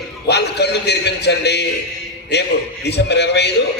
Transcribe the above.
వాళ్ళ కళ్ళు తెరిపించండి. రేపు డిసెంబర్ 25.